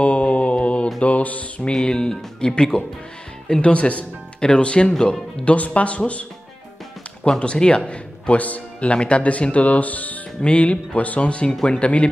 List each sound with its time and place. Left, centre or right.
0.0 s mantra: left
1.0 s music: left
1.7 s speech: centre
5.4 s speech: left
7.2 s speech: centre
11.5 s speech: centre
11.8 s speech: left